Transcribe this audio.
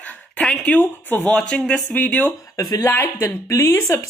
Thank you for watching this video. If you like, then please subscribe.